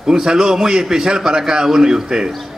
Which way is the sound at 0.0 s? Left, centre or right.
Centre.